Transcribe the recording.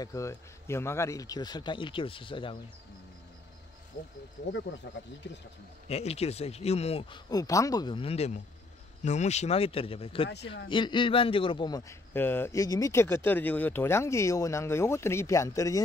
그 염화가리 1kg, 설탕 1kg 쓰자고요. 500g 사가지고 1kg 사갔습니다. 예, 1kg 써. 이거 뭐 방법이 없는데 뭐. 너무 심하게 떨어져 버려요. 그 일반적으로 보면 여기 밑에 거 떨어지고 요 도장지 요거 난 거 요것들은 잎이 안 떨어지는.